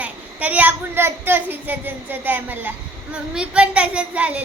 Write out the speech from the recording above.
नाही, तरी आपण रडतो विसर्जनच्या टायमाला. मग मी पण तसंच झाले.